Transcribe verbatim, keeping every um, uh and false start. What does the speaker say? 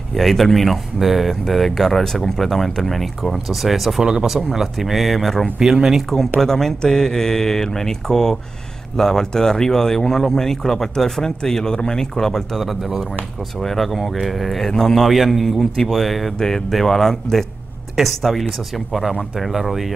Y ahí terminó de, de desgarrarse completamente el menisco. Entonces eso fue lo que pasó, me lastimé, me rompí el menisco completamente, eh, el menisco, la parte de arriba de uno de los meniscos, la parte del frente, y el otro menisco, la parte de atrás del otro menisco. Eso era como que eh, no, no había ningún tipo de, de, de, balan- de estabilización para mantener la rodilla.